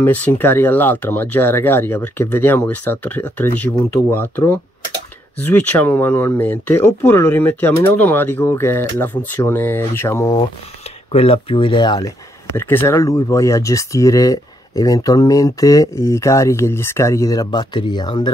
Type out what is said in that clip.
Messo in carica l'altra, ma già era carica perché vediamo che sta a 13.4. Switchiamo manualmente oppure lo rimettiamo in automatico, che è la funzione, diciamo, quella più ideale, perché sarà lui poi a gestire eventualmente i carichi e gli scarichi della batteria.